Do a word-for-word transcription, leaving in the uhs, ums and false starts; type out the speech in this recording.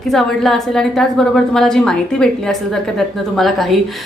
नक्कीच आवडला असेल आणि त्याचबरोबर तुम्हाला जी माहिती भेटली असेल, जर का त्यातनं तुम्हाला काही.